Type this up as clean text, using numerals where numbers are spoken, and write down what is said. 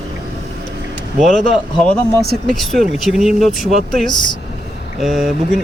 Bu arada havadan bahsetmek istiyorum. 2024 Şubat'tayız. Bugün.